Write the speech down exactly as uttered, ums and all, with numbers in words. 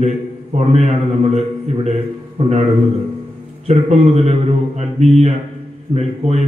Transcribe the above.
ഓർമ്മയാണ് നമ്മൾ ഇവിടെ കൊണ്ടാടുന്നത്. ചെറുപ്പം മുതൽ ഒരു ആത്മീയ മേൽക്കോയ്മ.